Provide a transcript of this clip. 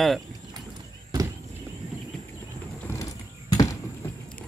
Got it.